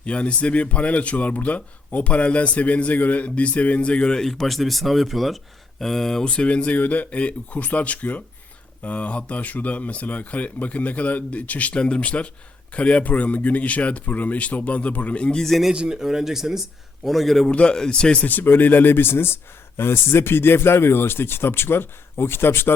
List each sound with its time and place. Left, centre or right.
0.0 s speech: centre
6.3 s speech: centre
15.4 s speech: centre
15.7 s speech: centre
17.5 s speech: centre
18.3 s speech: left